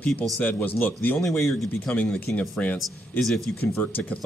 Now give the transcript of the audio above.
People said was, look, the only way you're becoming the king of France is if you convert to Catholicism.